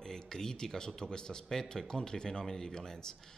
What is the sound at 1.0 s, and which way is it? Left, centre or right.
A man's voice, left.